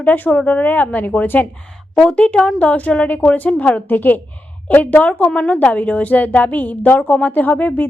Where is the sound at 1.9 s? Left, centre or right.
Centre.